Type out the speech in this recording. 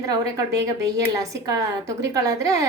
ಅವರೆಕಾಳು ಬೇಗ ಬೇಯಲ್ಲ, ಹಸಿ ಕಾಳು ತೊಗರಿ ಕಾಳಾದರೆ.